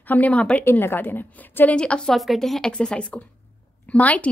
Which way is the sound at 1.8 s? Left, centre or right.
Centre.